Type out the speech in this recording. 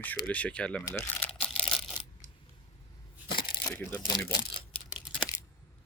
Şöyle şekerlemeler. Bu şekilde bonibon.